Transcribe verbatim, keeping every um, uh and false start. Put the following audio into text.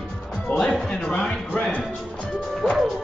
Left and right grand.